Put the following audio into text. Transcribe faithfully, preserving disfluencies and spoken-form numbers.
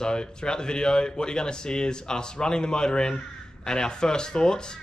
So throughout the video, what you're gonna see is us running the motor in and our first thoughts.